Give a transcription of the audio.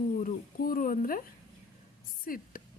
ಕೂರು, ಕೂರು ಅಂದರೆ ಸಿಟ್.